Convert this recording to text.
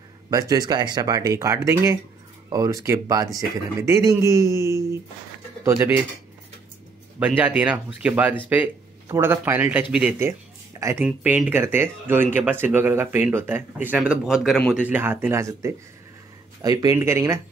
बस जो इसका एक्स्ट्रा पार्ट है ये काट देंगे और उसके बाद इसे फिर हमें दे देंगे। तो जब ये बन जाती है ना, उसके बाद इस पर थोड़ा सा फाइनल टच भी देते हैं, I think paint करते हैं, जो इनके पास सिल्वर कलर का पेंट होता है। इस टाइम पे तो बहुत गर्म होती है इसलिए हाथ नहीं लगा सकते। अभी पेंट करेंगे ना।